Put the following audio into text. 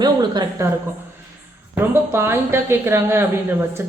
உங்களுக்கு கரெக்டாக இருக்கும். ரொம்ப பாயிண்ட்டாக கேட்குறாங்க அப்படின்ற பட்சத்தில்.